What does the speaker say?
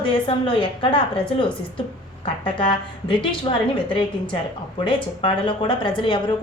దేశంలో ఎక్కడా ప్రజలు శిస్తు కట్టక బ్రిటిష్ వారిని వ్యతిరేకించారు. అప్పుడే చిప్పాడలో కూడా ప్రజలు ఎవరూ